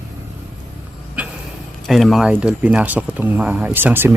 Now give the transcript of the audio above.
Ayun mga idol, pinasok ko itong isang